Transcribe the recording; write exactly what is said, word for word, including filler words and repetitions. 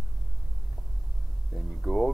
Then you go